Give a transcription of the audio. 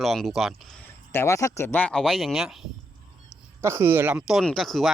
ลองดูก่อน แต่ว่าถ้าเกิดว่าเอาไว้อย่างเงี้ย ก็คือลำต้นก็คือว่า